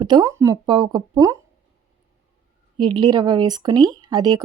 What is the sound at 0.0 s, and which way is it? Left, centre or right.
Speech, centre.